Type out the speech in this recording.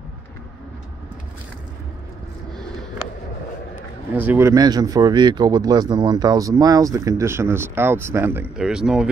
As you would imagine, for a vehicle with less than 1,000 miles, the condition is outstanding. There is no